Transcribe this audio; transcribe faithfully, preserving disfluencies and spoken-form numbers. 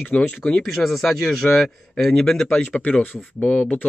Tylko nie pisz na zasadzie, że nie będę palić papierosów, bo, bo to